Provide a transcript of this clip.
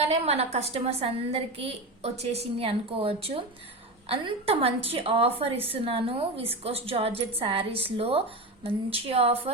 మన కస్టమర్స్ అందరికీ వచ్చేసింది అనుకోవచ్చు. అంత మంచి ఆఫర్ ఇస్తున్నాను విస్కోస్ జార్జెట్ శారీస్లో మంచి ఆఫర్.